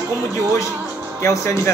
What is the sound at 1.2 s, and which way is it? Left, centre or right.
Speech, left.